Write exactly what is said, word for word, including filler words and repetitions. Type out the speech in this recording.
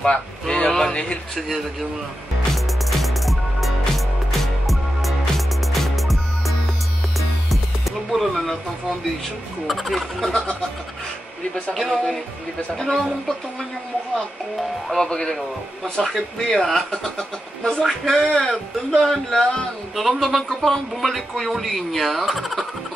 Ma, hindi naman eh. Sige, lagyan mo na. Nabura na lahat ng foundation ko. Hindi, hindi. Hindi ba sa kamay ko eh? Hindi ba sa kamay ko? Ginawa mong patungan yung mukha ko. Ama, pagkiling ko. Masakit niya. Masakit! Dandahan lang. Naramdaman ko parang bumalik ko yung linya.